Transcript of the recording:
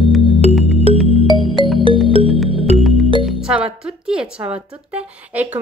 Ciao a tutti e ciao a tutte, eccomi.